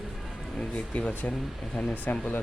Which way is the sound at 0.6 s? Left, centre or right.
Left.